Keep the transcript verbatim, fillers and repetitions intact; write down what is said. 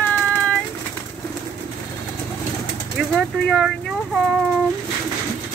You go to your new home.